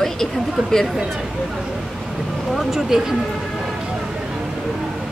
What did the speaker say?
এখান থেকে বের হয়ে যায়। পর যদি এখানে তোদের দেখি।